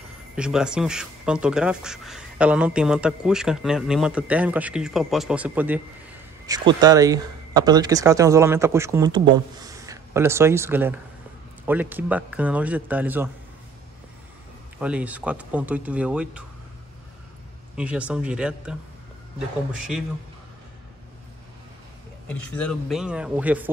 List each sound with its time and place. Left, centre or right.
0.4 s speech: centre
14.8 s speech: centre
17.7 s speech: centre
22.3 s speech: centre